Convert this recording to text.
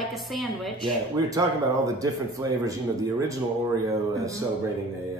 Like a sandwich. Yeah, we were talking about all the different flavors. You know, the original Oreo celebrating a